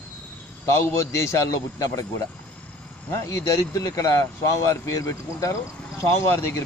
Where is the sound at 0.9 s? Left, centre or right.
Left.